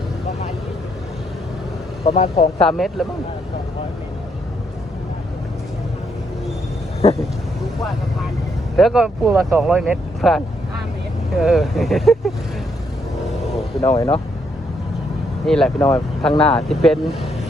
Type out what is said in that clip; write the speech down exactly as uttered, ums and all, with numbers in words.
ประมาณ ประมาณสองสามเมตรแล้วมั้ง สองร้อยเมตร ดูว่าสะพาน เธอก็พูดว่าสองร้อยเมตรผ่าน ห้าเมตร เออ โอ้โหพี่น้องเนาะ นี่แหละพี่น้องทางหน้าที่เป็น